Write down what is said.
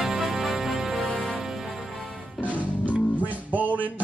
You ain't born in.